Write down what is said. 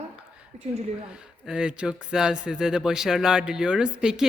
Üçüncülüğü aldım. Evet, çok güzel. Size de başarılar diliyoruz. Peki.